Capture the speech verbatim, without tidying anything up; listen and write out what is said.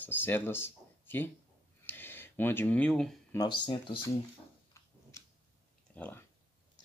Essas cédulas aqui. Uma de mil novecentos e... Olha lá.